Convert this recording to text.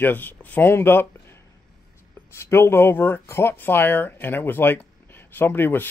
Just foamed up, spilled over, caught fire, and it was like somebody was